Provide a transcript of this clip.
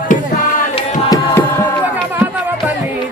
ఒక మాధవ తల్లి.